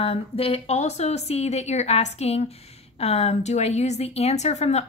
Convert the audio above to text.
They also see that you're asking, do I use the answer from the